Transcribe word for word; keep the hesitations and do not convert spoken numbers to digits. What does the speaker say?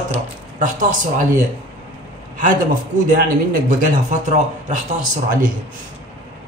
فترة راح تعثر عليها، حاجة مفقودة يعني منك بقالها فترة راح تعثر عليها.